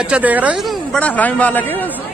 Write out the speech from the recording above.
बच्चा देख रहा है तो बड़ा हरामी बालक है।